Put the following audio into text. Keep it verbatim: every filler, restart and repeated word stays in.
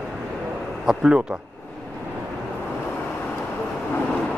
Отлета.